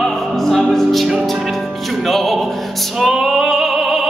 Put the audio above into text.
I was jilted, you know, so.